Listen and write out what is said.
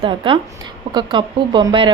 దాకా ఒక కప్పు బొంబాయి.